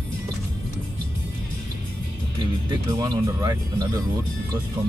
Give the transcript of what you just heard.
Okay, we take the one on the right, another road, because from